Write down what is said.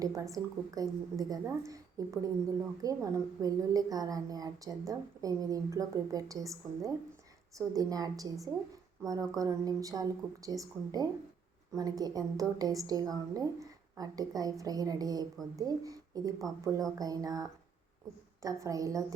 80% cook అయింది కదా. ఇప్పుడు ఇందులోకి మనం వెల్లుల్లి కారాన్ని యాడ్ చేద్దాం. మేము ఇది ఇంట్లో ప్రిపేర్ చేసుకుందే. సో దీన్ని యాడ్ చేసి మరొక 2 నిమిషాలు కుక్ చేసుకుంటే మనకి ఎంతో టేస్టీగా ఉండే అరటికాయ ఫ్రై రెడీ అయిపోద్ది. ఇది పప్పులోకైనా ఉత్త ఫ్రైలో.